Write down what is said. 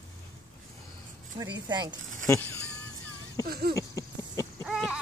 What do you think?